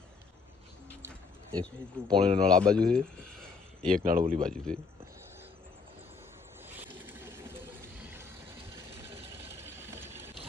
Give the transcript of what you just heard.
એક પોણીનો નળ આ બાજુ છે, એક નળ ઓલી બાજુ છે.